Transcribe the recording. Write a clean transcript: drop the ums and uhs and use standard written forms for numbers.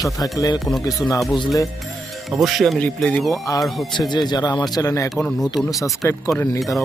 থাকলে, কোনো কিছু না বুঝলে অবশ্যই আমি রিপ্লাই দিব। আর হচ্ছে যে যারা আমার চ্যানেলে এখনও নতুন সাবস্ক্রাইব করেননি তারা